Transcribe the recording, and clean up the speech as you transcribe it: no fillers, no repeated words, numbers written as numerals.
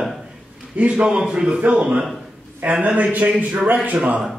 He's going through the filament, and then they change direction on him.